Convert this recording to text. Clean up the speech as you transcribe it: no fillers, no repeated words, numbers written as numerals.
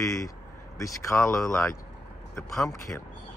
This color like the pumpkin.